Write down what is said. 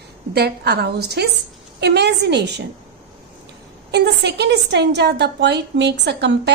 that aroused his imagination. In the second stanza, the poet makes a comparison.